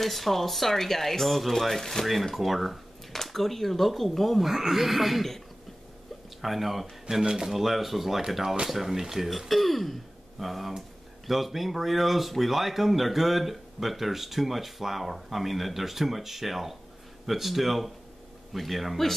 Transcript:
This haul. Sorry, guys. Those are like 3 1/4. Go to your local Walmart. You'll find it. I know. And the lettuce was like $1.72. Those bean burritos, we like them. They're good, but there's too much flour. I mean, there's too much shell. But still, we get them. We